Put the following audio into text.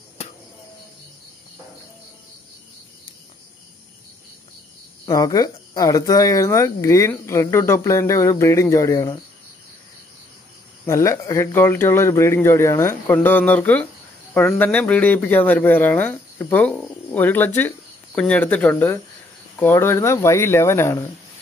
നമുക്ക് അടുത്തതായി വരുന്ന green red top ലൈന്റെ ഒരു ബ്രീഡിംഗ് ജോഡിയാണ്. നല്ല ഹെഡ് ക്വാളിറ്റി ഉള്ള ഒരു ബ്രീഡിംഗ് ജോഡിയാണ്. കൊണ്ടുവന്നവർക്ക് ഉടൻ തന്നെ ബ്രീഡ് ചെയ്യിപ്പിക്കാവുന്ന ഒരു പേരാണ്. ഇപ്പോൾ ഒരു ക്ലച്ച് കുഞ്ഞെടുത്തിട്ടുണ്ട്. കോഡ് വരുന്നത് Y11 ആണ്.